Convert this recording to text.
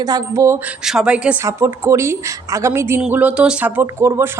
থাকবো, সবাইকে সাপোর্ট করি, আগামী দিনগুলোতেও সাপোর্ট করব।